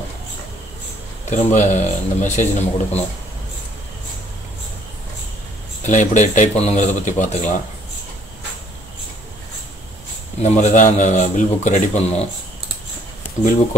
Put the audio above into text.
திரும்ப இந்த மெசேஜ் நம்ம கொடுக்கணும். இதெல்லாம் எப்படி டைப் பண்ணுங்கிறத பற்றி பார்த்துக்கலாம். இந்த மாதிரி தான் அந்த bill book ready பண்ணணும். Bill book.